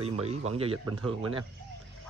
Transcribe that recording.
Mỹ vẫn giao dịch bình thường với anh em.